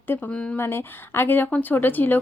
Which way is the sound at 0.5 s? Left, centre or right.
Left.